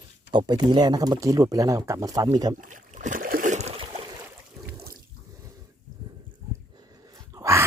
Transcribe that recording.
ตบไปทีแรกนะครับเมื่อกี้หลุดไปแล้วนะครับกลับมาซ้ำอีกครับ